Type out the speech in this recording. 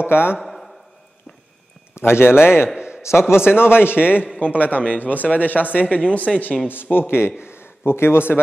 Colocar a geleia, só que você não vai encher completamente, você vai deixar cerca de 1 centímetro. Por quê? Porque você vai